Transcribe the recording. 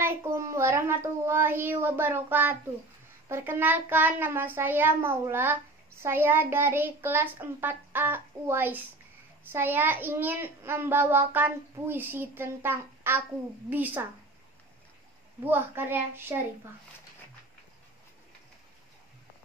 Assalamualaikum warahmatullahi wabarakatuh. Perkenalkan, nama saya Maula. Saya dari kelas 4A UAIS. Saya ingin membawakan puisi tentang Aku Bisa. Buah karya Syarifah.